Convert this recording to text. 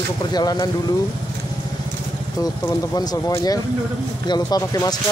Ke perjalanan dulu. Tuh teman-teman semuanya. Jangan lupa pakai masker.